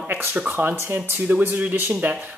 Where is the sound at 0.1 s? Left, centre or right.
Right.